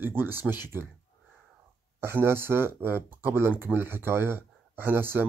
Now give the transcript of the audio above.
يقول اسمه شكل. احنا هسه قبل لا نكمل الحكاية، احنا هسه.